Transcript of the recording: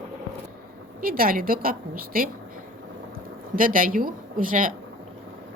І далі до капусти додаю уже.